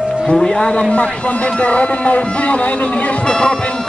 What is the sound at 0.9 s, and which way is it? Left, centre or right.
Speech, left.